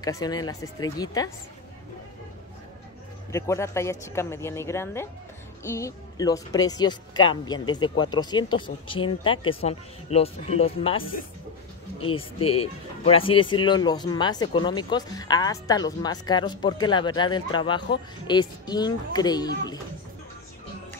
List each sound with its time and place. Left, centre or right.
0.0 s speech: centre
3.3 s speech: centre